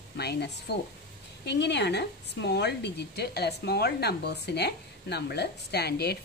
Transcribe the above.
-4. എങ്ങനെയാണ് small digit അല്ല small നമ്പേഴ്സിനെ നമ്മൾ സ്റ്റാൻഡേർഡ്